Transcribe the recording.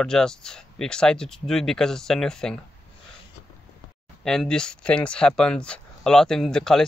Just excited to do it because it's a new thing. And these things happened a lot in the